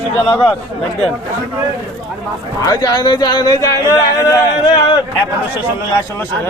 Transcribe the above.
নগদ দেখবেন। 1500, 1600, 1600।